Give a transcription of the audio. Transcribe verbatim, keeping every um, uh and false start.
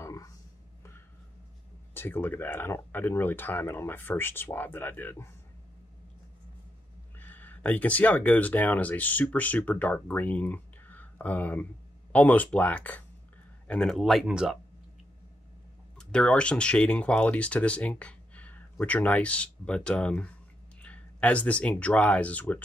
Um, take a look at that. I don't, I didn't really time it on my first swab that I did. Now you can see how it goes down as a super, super dark green, um, almost black, and then it lightens up. There are some shading qualities to this ink, which are nice, but um, as this ink dries is what